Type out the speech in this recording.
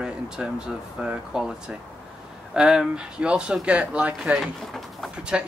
In terms of quality. You also get like a protection.